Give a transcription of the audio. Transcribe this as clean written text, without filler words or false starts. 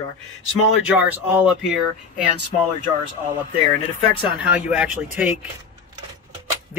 Smaller jars all up here and smaller jars all up there. And it affects on how you actually take